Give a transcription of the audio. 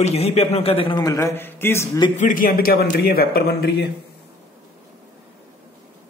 और यहीं पे अपने को क्या देखने को मिल रहा है कि इस लिक्विड की यहाँ पे क्या बन रही है, वेपर बन रही है।